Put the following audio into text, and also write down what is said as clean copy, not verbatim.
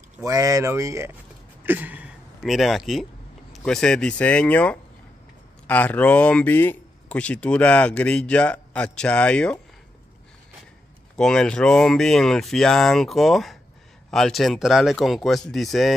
Bueno, Miguel. Miren aquí, con ese diseño a rombi, cuchitura grilla acciaio, con el rombi en el fianco, al centrale con questo disegno.